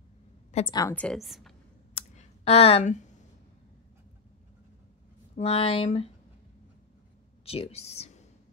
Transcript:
That's ounces. Lime juice.